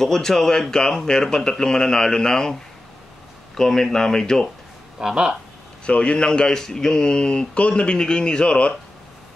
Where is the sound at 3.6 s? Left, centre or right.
Centre.